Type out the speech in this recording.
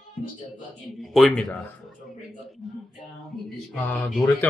보입니다. 아, 노래 때문에.